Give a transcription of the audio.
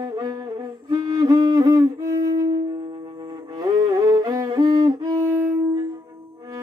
(no speech)